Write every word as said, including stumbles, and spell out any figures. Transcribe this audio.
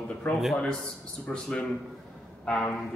The profile is super slim. Um,